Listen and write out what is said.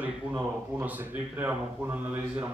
Puno, puno se pripremamo, puno analiziramo.